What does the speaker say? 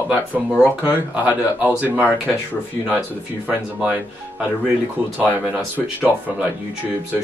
Back from Morocco, I was in Marrakesh for a few nights with a few friends of mine. I had a really cool time and I switched off from like YouTube, social